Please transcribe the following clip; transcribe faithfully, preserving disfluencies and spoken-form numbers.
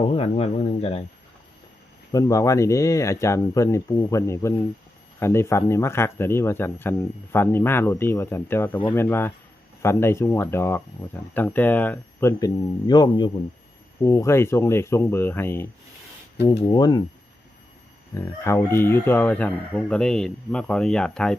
คือกันงวดเบิ่งหนึงก็ได้ เพิ่นบอกว่านี่เด้อาจารย์เพิ่นนี่ปู่เพิ่นนี่เพิ่นคันได้ฝันนี่มาคักแต่นี่ว่าซั่นคันฝันนี่มาโลดดีว่าซั่นแต่ว่าก็บ่แม่นว่าฝันได้ซุงวดดอกว่าซั่นตั้งแต่เพิ่นเป็นโยมอยู่พุ่นปู่เคยส่งเลขส่งเบอร์ให้ ปู่บุญ เอ่อเข้าดีอยู่ตัวว่าซั่นผมก็เลยมาขออนุญาตถ่าย